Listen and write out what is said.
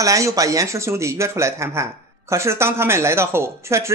兰又把严氏兄弟约出来谈判，可是当他们来到后，却只。